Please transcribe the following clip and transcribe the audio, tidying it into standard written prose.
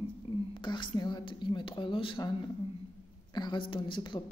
გახსნილად იმეტყველოს ან რაღაც დონეზე ფლობდეს.